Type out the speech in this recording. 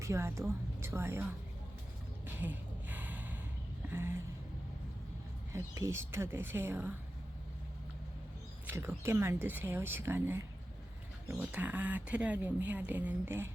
비와도 좋아요. Happy Easter 되세요. 즐겁게 만드세요, 시간을. 요거 다 테라리움 해야 되는데.